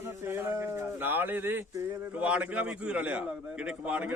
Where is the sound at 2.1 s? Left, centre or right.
Centre.